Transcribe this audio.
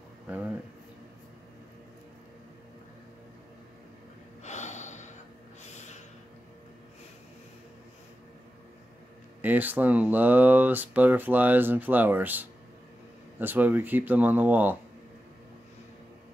All right. Aislynn loves butterflies and flowers. That's why we keep them on the wall.